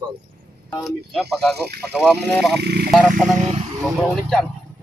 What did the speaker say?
Yan, paggawa mo na yan, baka para pa ng sobra ulit yan.